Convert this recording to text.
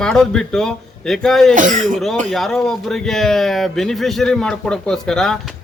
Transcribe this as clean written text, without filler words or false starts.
ಮಾಡೋದು ಬಿಟ್ಟು ಏಕಾಏಕಿ ಇವರು ಯಾರೋ ಒಬ್ಬರಿಗೆ ಬೆನಿಫಿಷರಿ ಮಾಡ್ಕೊಡೋಕ್ಕೋಸ್ಕರ.